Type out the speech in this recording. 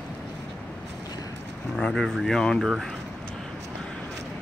Right over yonder.